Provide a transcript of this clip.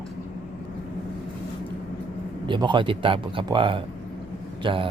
เดี๋ยวมาคอยติดตามกันครับว่า จะ